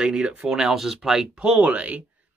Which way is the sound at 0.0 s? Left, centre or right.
Centre.